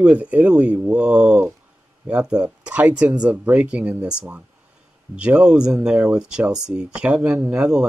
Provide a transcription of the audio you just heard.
With Italy. Whoa. We got the Titans of breaking in this one. Joe's in there with Chelsea. Kevin, Netherlands.